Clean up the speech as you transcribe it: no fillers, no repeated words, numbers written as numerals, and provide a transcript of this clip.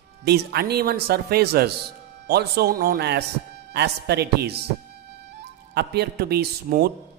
These uneven surfaces, also known as asperities, appear to be smooth.